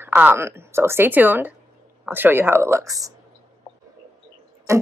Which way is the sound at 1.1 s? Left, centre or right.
Right.